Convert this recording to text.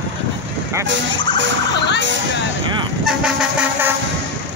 Huh? I like to drive it. Yeah.